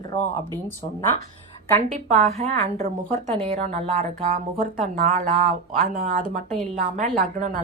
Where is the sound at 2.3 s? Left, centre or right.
Right.